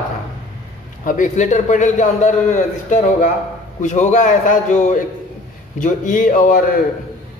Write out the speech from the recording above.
था। अब accelerator pedal के अंदर रजिस्टर होगा, कुछ होगा ऐसा जो ई और।